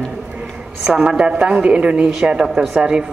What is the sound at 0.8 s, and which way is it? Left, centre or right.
A woman's voice, centre.